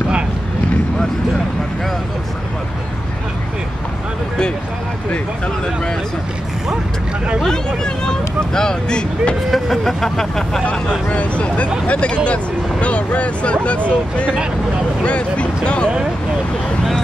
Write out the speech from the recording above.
Big, tell him that red son. No, D. Tell him that red son. That nigga nuts. No, red son nuts so big. Red feet, no.